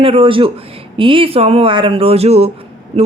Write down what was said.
రోజు ఈ సోమవారం రోజు.